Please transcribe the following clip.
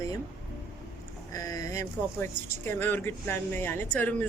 Hem kooperatifçilik hem örgütlenme, yani tarım.